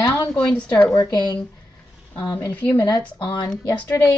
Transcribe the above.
Now I'm going to start working in a few minutes on yesterday.